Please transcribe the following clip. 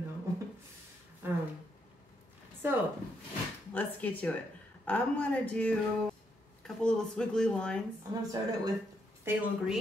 No. So let's get to it. I'm gonna do a couple little squiggly lines. I'm gonna start it with Pthalo Green.